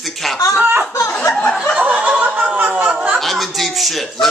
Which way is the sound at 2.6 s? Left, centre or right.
Right.